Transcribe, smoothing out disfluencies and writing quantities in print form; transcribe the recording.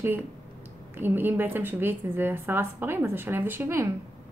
לי, אם בעצם שביעית זה 10 ספרים, אז השלם זה 70.